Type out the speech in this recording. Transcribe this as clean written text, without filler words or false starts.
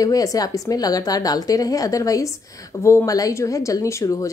हुए ऐसे आप इसमें लगातार डालते रहें, अदरवाइज़ वो मलाई जो है जलनी शुरू हो।